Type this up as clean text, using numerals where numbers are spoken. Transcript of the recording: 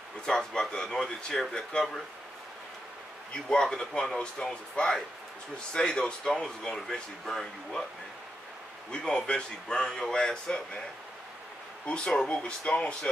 It talks about the anointed cherub that covereth. You walking upon those stones of fire. The scriptures say those stones are going to eventually burn you up, man. We going to eventually burn your ass up, man. Whoso removeth stones shall